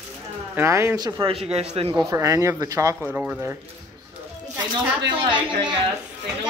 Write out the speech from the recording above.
And I am surprised you guys didn't go for any of the chocolate over there. They know what they like, I guess. They know.